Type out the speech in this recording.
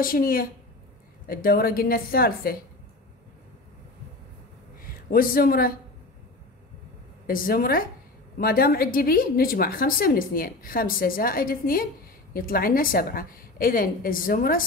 شنو؟ الدورة قلنا الثالثة، والزمرة، الزمرة ما دام عندي B نجمع 5 من 2، 5 زائد 2 يطلع لنا 7. إذا الزمرة.